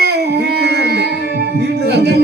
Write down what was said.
வீட்டுல தான் இருந்து. வீட்டுல தான். எங்க.